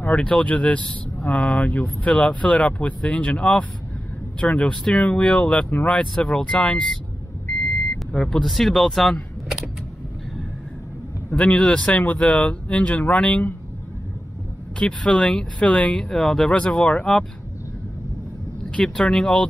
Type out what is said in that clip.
I already told you this. You fill it up with the engine off, turn the steering wheel left and right several times. Gotta put the seat belts on. And then you do the same with the engine running. Keep filling the reservoir up. Keep turning all